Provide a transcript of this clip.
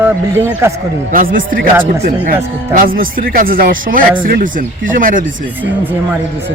Building এ কাজ করি। রাজমিস্ত্রি কাজ করতেন? রাজমিস্ত্রি কাজ করতাম। রাজমিস্ত্রির কাজে যাওয়ার সময় অ্যাক্সিডেন্ট হয়েছেন, কিসে মারা দিছে? সিএনজি মারি দিছে।